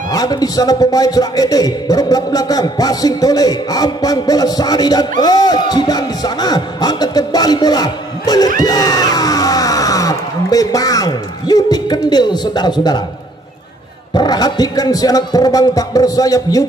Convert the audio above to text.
Ada di sana pemain Surah Ede dorong belakang, passing Tole, ampang bola Sari dan Cidan di sana, angkat kembali bola, meledak. Memang Yudi Kendil, saudara-saudara. Perhatikan si anak terbang tak bersayap.